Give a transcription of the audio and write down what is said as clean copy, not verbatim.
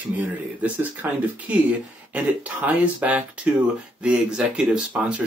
Community. This is kind of key, and it ties back to the executive sponsorship.